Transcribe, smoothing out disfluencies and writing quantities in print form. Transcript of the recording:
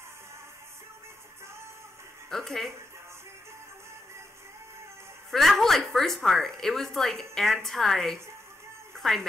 Okay. For that whole like first part, it was like anti-climactic.